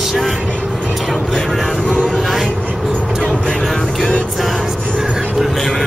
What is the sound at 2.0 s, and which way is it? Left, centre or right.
Music, centre.